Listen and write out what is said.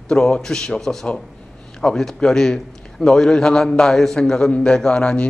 들어 주시옵소서. 아버지, 특별히 너희를 향한 나의 생각은 내가 아나니.